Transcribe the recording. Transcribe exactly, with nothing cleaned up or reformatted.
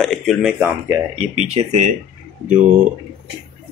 Actual में काम क्या है, ये पीछे से जो।